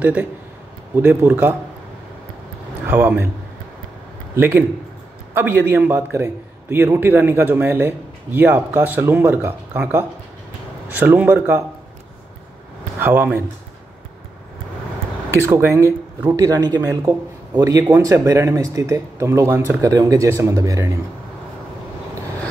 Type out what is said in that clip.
थे? उदयपुर का हवा महल। लेकिन अब यदि हम बात करें तो ये रूठी रानी का जो महल है ये आपका सलूम्बर का, कहाँ का? सलूम्बर का हवा महल। किसको कहेंगे? रूठी रानी के महल को। और ये कौन से अभयारण्य में स्थित है? तो हम लोग आंसर कर रहे होंगे जयसमंद अभयारण्य में।